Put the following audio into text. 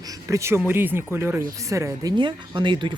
Причому різні кольори всередині, вони йдуть.